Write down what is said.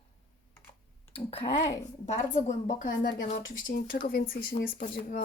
Okej, bardzo głęboka energia. No oczywiście niczego więcej się nie spodziewałam.